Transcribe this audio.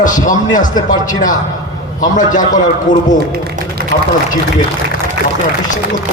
সামনে আসতে পারছি না, আমরা যা করার করব, আপনারা জিতবেন, আপনারা বিশ্বাস করতে।